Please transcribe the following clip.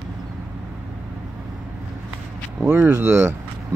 Where's the